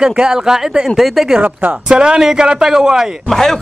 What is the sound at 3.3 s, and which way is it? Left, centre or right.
Speech, centre.